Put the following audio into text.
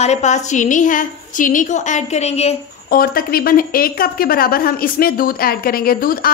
हमारे पास चीनी है, चीनी को ऐड करेंगे और तकरीबन 1 कप के बराबर हम इसमें दूध ऐड करेंगे। दूध।